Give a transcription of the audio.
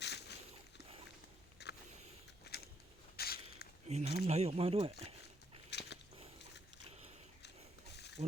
มีน้ำไหลออกมาด้วย